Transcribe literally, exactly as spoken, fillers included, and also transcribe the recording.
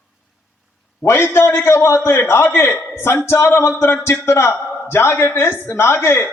ವೈಜ್ಞಾನಿಕವಾದ ನಾಗೆ ಸಂಚಾರ ಮಂತ್ರಚಿತ್ತನ ಜಾಗೆಟೆ ನಾಗೆ.